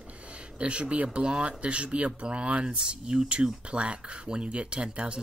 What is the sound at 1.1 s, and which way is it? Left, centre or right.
Speech, right.